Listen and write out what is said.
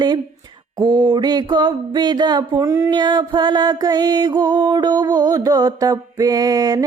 ಕೂಡಿ ಕೊಬ್ಬಿದ ಪುಣ್ಯ ಫಲ ಕೈಗೂಡುವುದೋ ತಪ್ಪೇನೆ.